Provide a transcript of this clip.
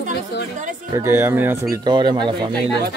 Porque ya vinieron suscriptores, más la familia.